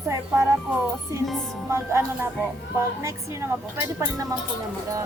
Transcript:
Sir, para po, since mag ano na po, pag next year naman po, pwede pa rin naman po niya.